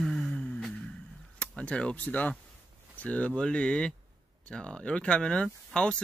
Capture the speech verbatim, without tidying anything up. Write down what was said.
음, 관찰해 봅시다. 저 멀리. 자, 이렇게 하면은 하우스.